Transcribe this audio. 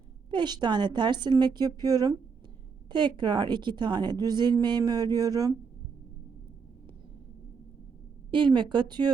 5 tane ters ilmek yapıyorum. Tekrar 2 tane düz ilmeğimi örüyorum. İlmek atıyorum.